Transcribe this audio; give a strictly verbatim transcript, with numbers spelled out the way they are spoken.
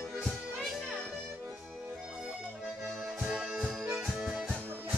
(no speech)